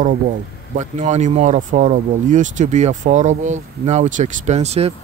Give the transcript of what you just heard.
But not anymore affordable. Used to be affordable, now it's expensive.